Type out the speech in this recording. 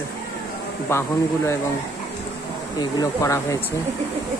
বাহনগুলো এবং এগুলো করা হয়েছে।